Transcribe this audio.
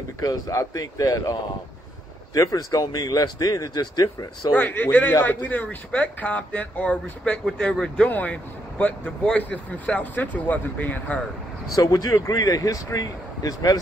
Because I think that difference don't mean less than, it's just different. So right. It ain't like we didn't respect Compton or respect what they were doing, but the voices from South Central wasn't being heard. So would you agree that history is medicine?